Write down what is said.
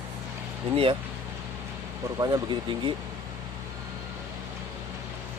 Ini ya, kurvanya begitu tinggi.